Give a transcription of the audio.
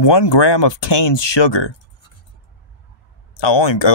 1 gram of cane sugar. Oh, only